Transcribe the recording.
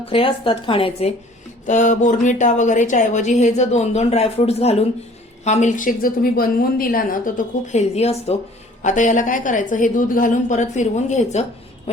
नखरे असतात खाण्याचे, तर बोर्नविटा वगैरेच्या ऐवजी हे जर दोन दोन ड्रायफ्रुट्स घालून हा मिल्कशेक जर तुम्ही बनवून दिला ना, तर तो खूप हेल्दी असतो. आता याला काय करायचं, हे दूध घालून परत फिरवून घ्यायचं.